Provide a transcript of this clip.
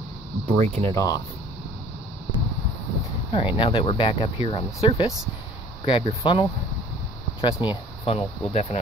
breaking it off. Alright, now that we're back up here on the surface, grab your funnel. Trust me, funnel will definitely